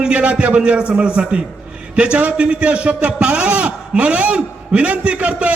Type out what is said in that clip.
गेला त्या बंजारा समाजासाठी. त्याच्यावर तुम्ही ते शब्द पाळावा म्हणून विनंती करतोय.